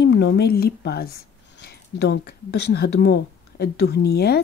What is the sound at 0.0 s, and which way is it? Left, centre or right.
Speech, left.